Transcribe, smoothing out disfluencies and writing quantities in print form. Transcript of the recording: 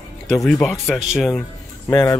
The Reebok section. Man,